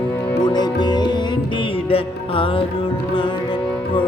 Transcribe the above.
உனை வேண்டிட அருள்மழை.